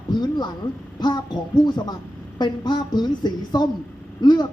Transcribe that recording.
พื้นหลังภาพของผู้สมัครเป็นภาพพื้นสีส้มเลือก